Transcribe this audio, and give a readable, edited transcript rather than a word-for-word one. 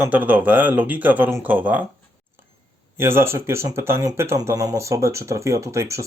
Standardowe, logika warunkowa. Ja zawsze w pierwszym pytaniu pytam daną osobę, czy trafiła tutaj przez